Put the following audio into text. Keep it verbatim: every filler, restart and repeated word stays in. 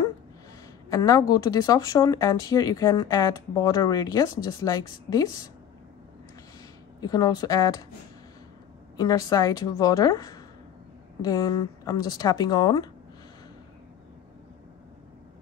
And now go to this option, and here you can add border radius just like this. You can also add inner side border. Then I'm just tapping on.